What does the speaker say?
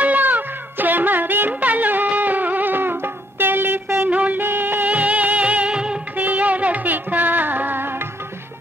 చెమరింతలు తెలిసెనులే ప్రియరసిక.